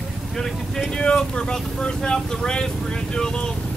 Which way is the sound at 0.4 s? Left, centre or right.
Centre.